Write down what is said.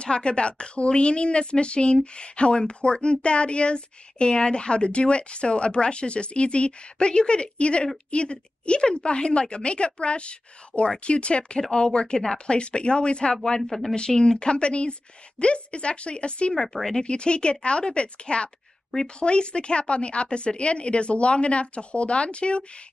Talk about cleaning this machine, how important that is, and how to do it. So a brush is just easy, but you could either even find like a makeup brush or a Q-tip could all work in that place, but you always have one from the machine companies. This is actually a seam ripper, and if you take it out of its cap, replace the cap on the opposite end, it is long enough to hold on to.